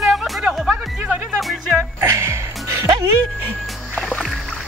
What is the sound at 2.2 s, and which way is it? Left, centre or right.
Music, right.